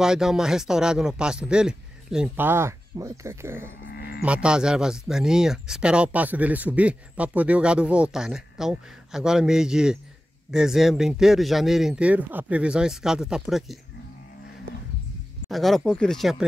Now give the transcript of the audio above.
Vai dar uma restaurada no pasto dele, limpar, matar as ervas daninhas, esperar o pasto dele subir para poder o gado voltar, né? Então, agora mês de dezembro inteiro, janeiro inteiro, a previsão é esse gado tá por aqui. Agora há pouco ele tinha